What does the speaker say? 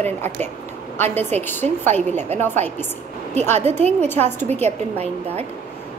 An attempt under section 511 of IPC. The other thing which has to be kept in mind that